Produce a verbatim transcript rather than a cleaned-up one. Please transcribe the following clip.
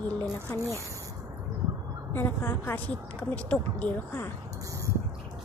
เลยนะคะเนี่ย นั่นนะคะพระอาทิตย์ก็ไม่จะตกเดียวแล้วค่ะ